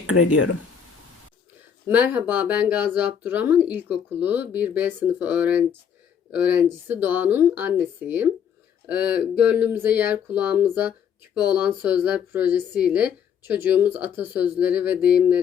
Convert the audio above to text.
Ediyorum. Merhaba, ben Gazi Abdurrahman İlkokulu 1B sınıfı öğrencisi Doğan'ın annesiyim. Gönlümüze yer kulağımıza küpe olan sözler projesiyle çocuğumuz atasözleri ve deyimleri.